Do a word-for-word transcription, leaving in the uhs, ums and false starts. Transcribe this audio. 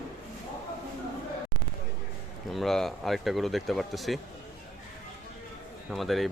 আমরা আরেকটা গরু দেখতে পারতেছি আমাদের এই।